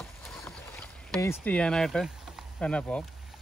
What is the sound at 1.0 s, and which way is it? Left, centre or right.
Speech, centre.